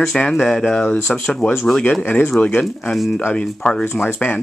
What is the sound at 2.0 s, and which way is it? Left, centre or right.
Speech, left.